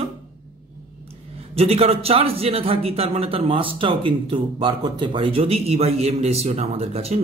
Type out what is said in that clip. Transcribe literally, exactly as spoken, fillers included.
যদি কারো চার্জ জেনে থাকি, তার মানে তার মাসটাও কিন্তু বার করতে পারি, যদি E by M রেশিওটা আমাদের কাছে।